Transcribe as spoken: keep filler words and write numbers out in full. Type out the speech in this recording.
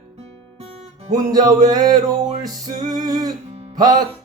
혼자 외로울 수밖에.